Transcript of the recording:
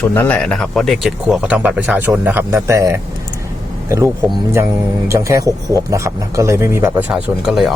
ชนนั่นแหละนะครับเพราะเด็ก7 ขวบเขาทำบัตรประชาชนนะครับนะแต่ ลูกผมยังแค่6 ขวบนะครับนะก็เลยไม่มีบัตรประชาชนก็เลยเอา